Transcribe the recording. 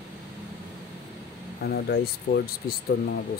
Anodized forged piston mga boss.